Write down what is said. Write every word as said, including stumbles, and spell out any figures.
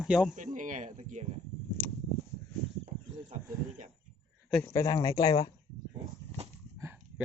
ยอม เป็นยังไงอะตะเกียงอะ ไม่ขับจะรู้จัก เฮ้ย ไปทางไหนไกลวะ?